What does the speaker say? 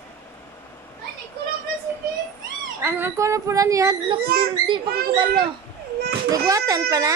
Ay, nikulong na si Bibi. Ang ako na pula ni hadlok di pa ko kabalo. Ligwatan pa na.